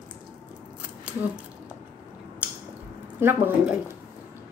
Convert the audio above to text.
Enak banget guys.